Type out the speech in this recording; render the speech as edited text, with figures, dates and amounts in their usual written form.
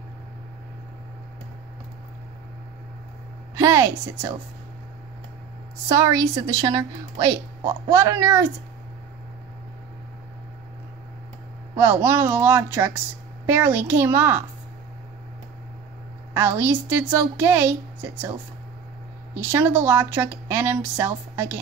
Hey, said Soph. Sorry, said the shunter. Wait, what on earth? Well, one of the log trucks barely came off. At least it's okay, said Soph. He shunted the log truck and himself again.